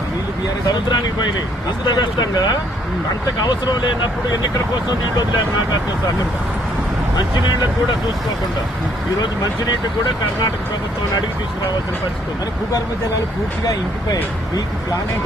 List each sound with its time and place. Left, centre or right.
1.9 s speech: left